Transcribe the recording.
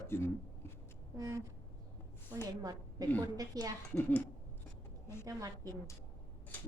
กิน อืม บ่เห็นหมดไปคนตะเคีย มันจะมากิน